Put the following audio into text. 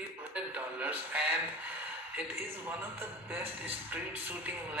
$100, and it is one of the best street shooting.